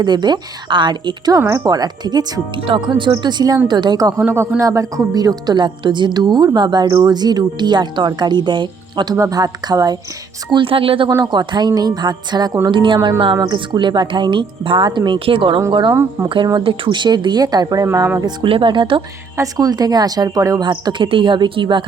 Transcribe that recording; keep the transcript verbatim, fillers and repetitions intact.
দেবে আর একটু আমার পড়ার থেকে ছুটি। তখন ছোট্ট ছিলাম তো, তাই কখনো কখনো আবার খুব বিরক্ত লাগতো যে দূর বাবা, রোজই রুটি আর তরকারি দেয় অথবা ভাত খাওয়ায়। স্কুল থাকলে তো কোনো কথাই নেই, ভাত ছাড়া কোনো দিনই আমার মা আমাকে স্কুলে পাঠায়নি। ভাত মেখে গরম গরম মুখের মধ্যে ঠুসে দিয়ে তারপরে মা আমাকে স্কুলে পাঠাতো। আর স্কুল থেকে আসার পরেও ভাত তো খেতেই হবে, কী বা।